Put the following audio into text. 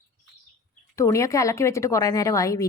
തുണിയൊക്കെ അലക്കി വെച്ചിട്ട് കുറേ നേരമായി.